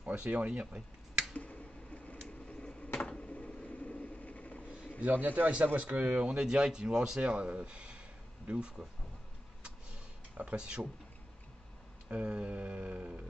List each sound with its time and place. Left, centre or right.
0.0 s speech: right
1.3 s finger snapping: left
3.0 s a sound: left
5.0 s a man's voice: right
5.8 s speech: right
6.4 s speech: centre
7.2 s speech: right
10.3 s speech: right
12.1 s speech: right